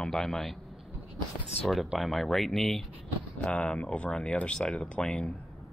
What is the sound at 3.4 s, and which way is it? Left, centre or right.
Speech, left.